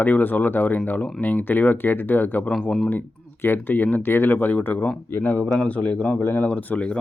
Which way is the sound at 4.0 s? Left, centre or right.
Left.